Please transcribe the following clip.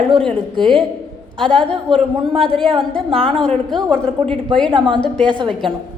கல்லூரிகளுக்கு அதாவது ஒரு முன்மாதிரியாக வந்து மாணவர்களுக்கு ஒருத்தரை கூட்டிகிட்டு போய் நம்ம வந்து பேச வைக்கணும்.